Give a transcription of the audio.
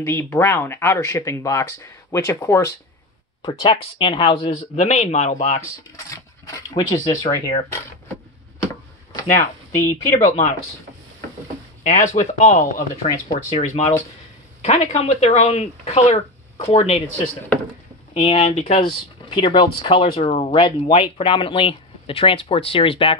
The brown outer shipping box, which of course protects and houses the main model box, which is this right here. Now, the Peterbilt models, as with all of the Transport Series models, kind of come with their own color coordinated system. And because Peterbilt's colors are red and white predominantly, the Transport Series back